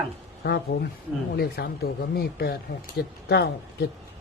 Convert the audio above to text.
ครับผม โอ้ เลขสามตัวก็มี 867 97